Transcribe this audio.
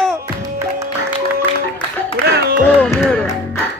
Oh, mierda.